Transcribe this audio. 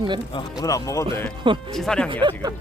오늘 안 먹어도 돼. 치사량이야 지금.